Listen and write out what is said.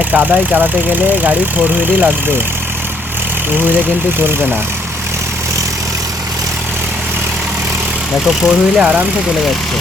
কাদায় চালাতে গেলে গাড়ি ফোর হুইলই লাগবে, টু হুইলে কিন্তু চলবে না। দেখো ফোর হুইলে আরামসে চলে যাচ্ছে।